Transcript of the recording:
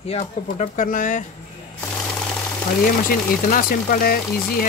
ये आपको पुटअप करना है। और ये मशीन इतना सिंपल है, इजी है।